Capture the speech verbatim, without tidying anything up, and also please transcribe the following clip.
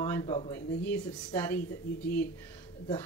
Mind-boggling. The years of study that you did, the